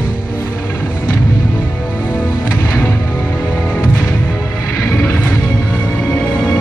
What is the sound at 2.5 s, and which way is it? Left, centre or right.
Music, left.